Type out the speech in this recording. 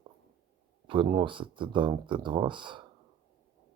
Виносити Данте 2.